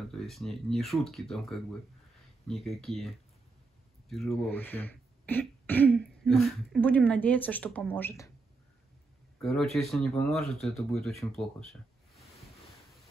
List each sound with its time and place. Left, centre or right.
0.1 s speech: centre
9.4 s speech: centre